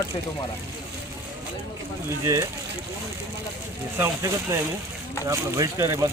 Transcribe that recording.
वाटतंय तुम्हाला? विजय हे सांगू शकत नाही मी, पण आपला बहिष्कार आहे.